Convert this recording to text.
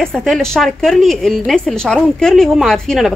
ساتان للشعر ال curly، الناس اللي شعرهم curly هم عارفين أنا.